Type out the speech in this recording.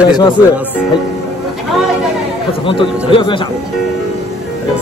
願いします。はい。本当にありがとうございました。